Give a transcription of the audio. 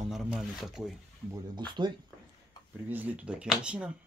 Нормальный такой, более густой. Привезли туда керосина.